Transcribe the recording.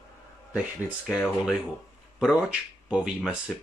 technického lihu. Proč? Povíme si.